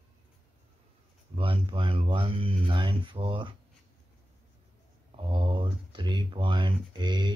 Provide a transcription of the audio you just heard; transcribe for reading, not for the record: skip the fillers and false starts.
1.194 और 3.8।